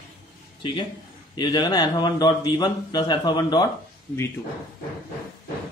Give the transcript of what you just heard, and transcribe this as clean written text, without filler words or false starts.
ठीक है, ये हो जाएगा ना alpha 1 dot V1 plus alpha 1 dot V2।